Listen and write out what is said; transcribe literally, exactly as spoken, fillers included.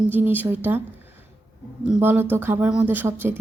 জিনিস ওইটা। বলো তো খাবারের মধ্যে সবচেয়ে।